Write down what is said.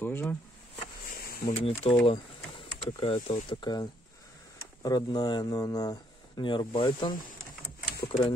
Тоже магнитола какая-то вот такая родная, но она не Arbeiten. По крайней